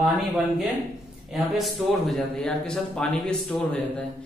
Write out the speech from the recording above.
पानी बन के यहाँ पे स्टोर हो जाता है, एयर के साथ पानी भी स्टोर हो जाता है।